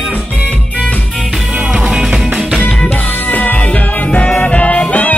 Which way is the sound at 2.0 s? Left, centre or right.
Centre.